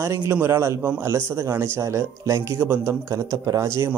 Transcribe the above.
ആരെങ്കിലും ഒരാൾ അല്പം അലസത കാണിച്ചാൽ ലൈംഗിക ബന്ധം കനത്ത പരാജയമാകും.